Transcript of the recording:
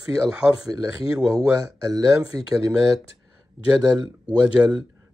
في الحرف الأخير وهو اللام في كلمات جدل، وجل.